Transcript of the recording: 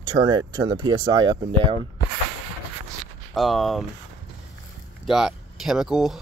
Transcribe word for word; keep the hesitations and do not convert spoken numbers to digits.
Turn it, turn the P S I up and down. Um, got chemical.